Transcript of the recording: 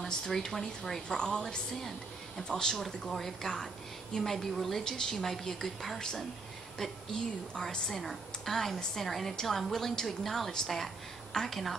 Romans 3:23, for all have sinned and fall short of the glory of God. You may be religious, you may be a good person, but you are a sinner. I am a sinner, and until I'm willing to acknowledge that, I cannot.